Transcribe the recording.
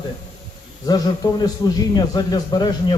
За жертовне служіння задля збереження.